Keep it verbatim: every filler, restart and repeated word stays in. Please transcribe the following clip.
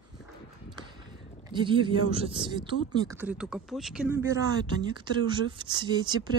Деревья уже цветут, некоторые только почки набирают, а некоторые уже в цвете.